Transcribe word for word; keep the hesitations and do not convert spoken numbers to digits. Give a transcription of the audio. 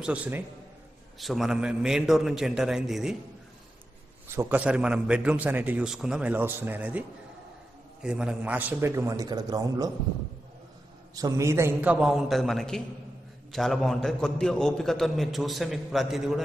వస్తున్నాయి. సో మనం main door నుంచి ఎంటర్ అయింది ఇది. సో ఒక్కసారి మనం బెడ్రూమ్స్ అనేటివి చూసుకుందాం ఎలా వస్తున్నాయి అనేది. ఇది మనకు మాస్టర్ బెడ్రూమ్ అండి ఇక్కడ గ్రౌండ్లో. సో మీద ఇంకా బాగుంటుంది మనకి, చాలా బాగుంటుంది. కొద్దిగా ఓపికతో మీరు చూస్తే మీకు ప్రతిదీ కూడా.